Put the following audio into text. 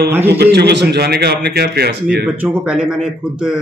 हाँ जी, बच्चों को समझाने का आपने क्या प्रयास किया? बच्चों को पहले मैंने खुद।